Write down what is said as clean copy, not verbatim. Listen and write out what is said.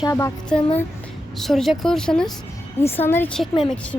Baktığımı soracak olursanız insanları çekmemek için.